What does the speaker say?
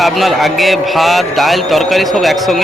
আপনার আগে ভাত, ডাল, তরকারি সব একসঙ্গে।